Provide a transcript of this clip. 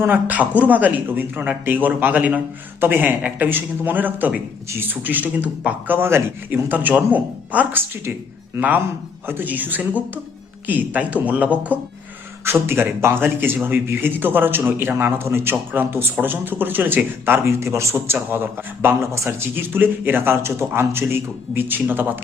ঠাকুর বাঙালি, রবীন্দ্রনাথ টেগর বাঙালি নয়। তবে হ্যাঁ, একটা বিষয় কিন্তু মনে রাখতে হবে, যীশু খ্রিস্ট কিন্তু পাক্কা বাঙালি এবং তার জন্ম পার্ক স্ট্রিটে। নাম হয়তো যিশু সেনগুপ্ত, কি তাই তো মোল্লাপক্ষ? সত্যিকারে বাঙালিকে যেভাবে বিভেদিত করার জন্য এরা নানা ধরনের চক্রান্ত ষড়যন্ত্র করে চলেছে, তার বিরুদ্ধে এবার সোচ্চার হওয়া দরকার। বাংলা ভাষার জিগির তুলে এরা কার্যত আঞ্চলিক বিচ্ছিন্নতাবাদ।